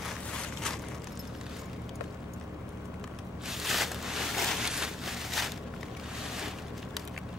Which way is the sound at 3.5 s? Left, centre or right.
Centre.